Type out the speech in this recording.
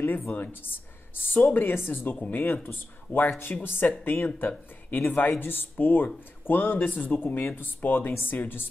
Relevantes. Sobre esses documentos, o artigo 70, ele vai dispor quando esses documentos podem ser